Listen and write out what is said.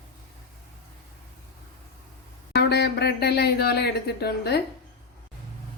അവിടെ ബ്രെഡെല്ലാം ഇതുപോലെ എടുത്തിട്ടുണ്ട്.